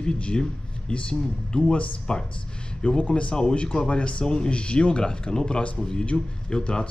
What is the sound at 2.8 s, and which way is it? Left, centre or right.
A man's voice, left.